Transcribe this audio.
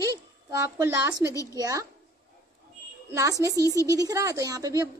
ठीक, तो आपको लास्ट में दिख गया, लास्ट में CCB दिख रहा है, तो यहाँ पे भी अब।